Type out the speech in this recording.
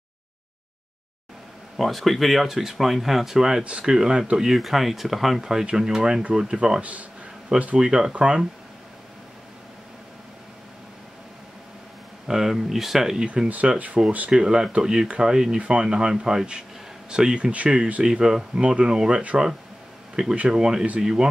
Right, it's a quick video to explain how to add scooterlab.uk to the homepage on your Android device. First of all, you go to Chrome. You can search for scooterlab.uk and you find the homepage. So you can choose either modern or retro. Pick whichever one it is that you want.